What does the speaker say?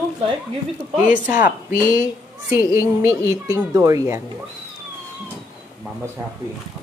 Don't like, give it to Pop. He is happy seeing me eating durian. Mama's happy.